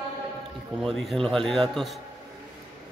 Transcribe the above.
Y como dije en los alegatos,